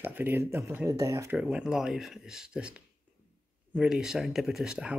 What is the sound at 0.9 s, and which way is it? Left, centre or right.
Speech, right.